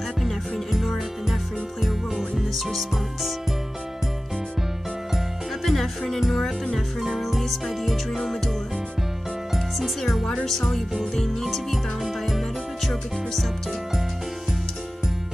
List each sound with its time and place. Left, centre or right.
0.2 s music: centre
5.6 s music: centre
6.3 s music: centre
7.0 s music: centre
9.5 s music: centre
10.4 s music: centre
11.7 s music: centre